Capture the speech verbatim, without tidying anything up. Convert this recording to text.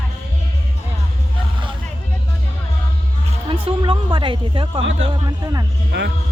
มันซูมลงบ่ได้ติเธอกล่องเธอมันคือนั่น ฮะ